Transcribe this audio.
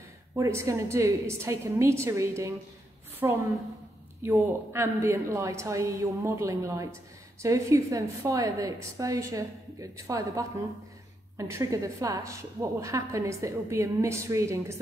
What it's going to do is take a meter reading from your ambient light, that is your modelling light. So if you then fire the exposure, fire the button and trigger the flash, what will happen is that it will be a misreading, because